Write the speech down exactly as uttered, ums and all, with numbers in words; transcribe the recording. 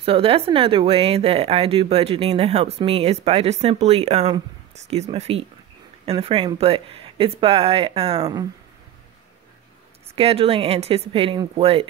So that's another way that I do budgeting that helps me, is by just simply, um, excuse my feet in the frame, but it's by, um, scheduling, anticipating what